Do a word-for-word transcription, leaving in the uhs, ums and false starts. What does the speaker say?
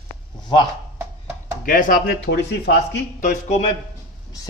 वाह, गैस आपने थोड़ी सी फास्ट की, तो इसको मैं।